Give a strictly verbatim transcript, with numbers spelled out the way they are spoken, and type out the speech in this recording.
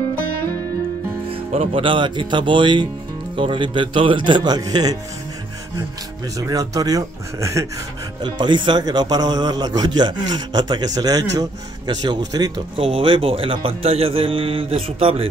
Bueno, pues nada, aquí estamos hoy con el inventor del tema, que es mi sobrino Antonio, el paliza, que no ha parado de dar la coña hasta que se le ha hecho, que ha sido Agustinito. Como vemos en la pantalla del, de su tablet,